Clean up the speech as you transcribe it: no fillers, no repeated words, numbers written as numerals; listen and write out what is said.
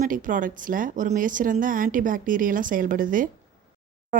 Cosmetic ப்ராடக்ட்ஸில் ஒரு மிகச்சிறந்த ஆன்டிபாக்டீரியலாக செயல்படுது.